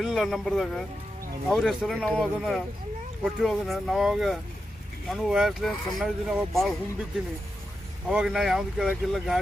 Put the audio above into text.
ಇಲ್ಲ ನಂಬರ್ದಾಗ ಅವ್ರ ಹೆಸರು ನಾವು ಅದನ್ನು ಕೊಟ್ಟಿವಿ. ಅದನ್ನು ನಾವು ಅವಾಗ ನಾನು ವಯಸ್ಸಲ್ಲಿ ಸಣ್ಣ ಇದ್ದೀನಿ, ಅವಾಗ ಭಾಳ ಹುಂಬಿದ್ದೀನಿ. ಅವಾಗ ನಾ ಯಾವ್ದು ಕೇಳೋಕ್ಕಿಲ್ಲ ಗಾಡಿ.